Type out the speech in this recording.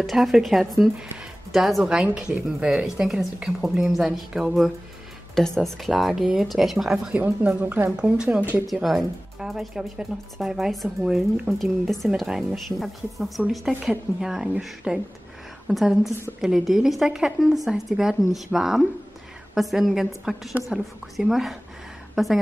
Tafelkerzen da so reinkleben will. Ich denke, das wird kein Problem sein. Ich glaube, dass das klar geht. Ja, ich mache einfach hier unten dann so einen kleinen Punkt hin und klebe die rein. Aber ich glaube, ich werde noch zwei weiße holen und die ein bisschen mit reinmischen. Habe ich jetzt noch so Lichterketten hier reingesteckt. Und zwar sind das LED-Lichterketten, das heißt, die werden nicht warm. Was dann ganz praktisch ist. Hallo, fokussier mal. Was dann